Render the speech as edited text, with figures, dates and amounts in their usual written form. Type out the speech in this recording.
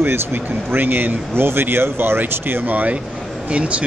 Is we can bring in raw video via HDMI into